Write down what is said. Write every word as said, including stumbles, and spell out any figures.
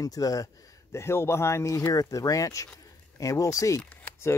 Into the, the hill behind me here at the ranch, and we'll see. So.